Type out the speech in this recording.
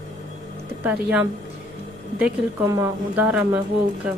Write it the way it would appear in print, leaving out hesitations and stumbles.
Тепер я декількома ударами голки.